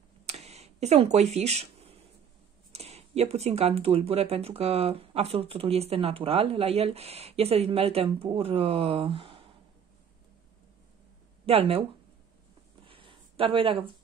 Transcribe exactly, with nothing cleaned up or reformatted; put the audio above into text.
Este un koi fish. E puțin cam tulbure pentru că absolut totul este natural. La el este din meltem pur uh, de al meu. Dar voi, dacă